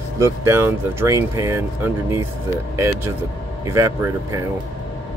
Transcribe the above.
Look down the drain pan underneath the edge of the evaporator panel.